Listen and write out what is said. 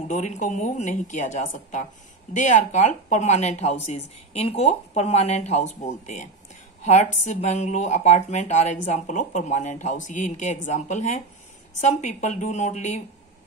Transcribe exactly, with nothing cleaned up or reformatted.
और इनको मूव नहीं किया जा सकता। They are called permanent houses. इनको परमानेंट हाउस बोलते हैं। Huts, bungalow, apartment are example of permanent house. ये इनके एग्जाम्पल हैं। Some people do not live।